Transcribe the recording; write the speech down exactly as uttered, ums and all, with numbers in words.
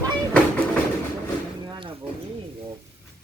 น้ำเนื้อน่ะบ่มีกบ